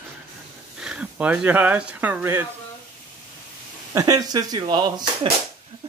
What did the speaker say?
Why is your eyes turn red? Sissy lost.